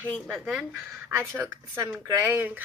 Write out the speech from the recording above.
Paint, but then I took some gray and